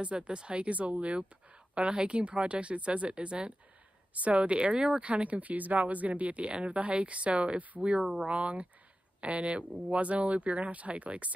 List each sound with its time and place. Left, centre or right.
0.0 s speech: right